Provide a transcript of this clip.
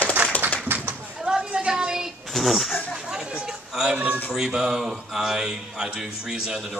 I love you, Megami. I'm Little Kuriboh. I do Frieza and the